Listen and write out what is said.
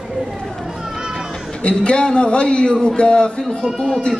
إن كان غيرك في الخطوط.